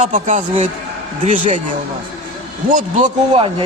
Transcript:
Показывает движение у нас. Вот блокування.